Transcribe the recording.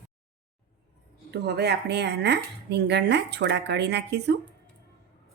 તો હવે આપણે આના રીંગણના છોડા કાઢી નાખીશું.